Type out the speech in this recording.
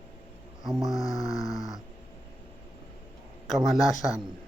Ang mga kamalasan.